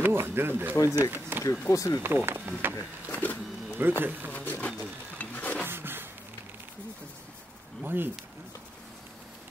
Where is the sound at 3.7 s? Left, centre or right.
Right.